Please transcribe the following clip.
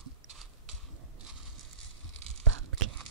Pumpkin.